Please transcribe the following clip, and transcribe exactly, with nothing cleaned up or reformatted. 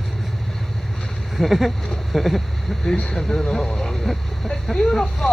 He's gonna do another one. It's beautiful.